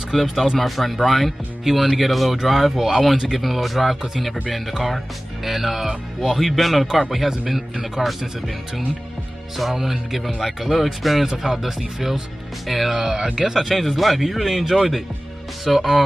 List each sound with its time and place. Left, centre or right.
0.1 s speech: centre
6.3 s speech: centre
8.0 s speech: centre
9.6 s speech: centre
12.9 s speech: centre
13.6 s speech: centre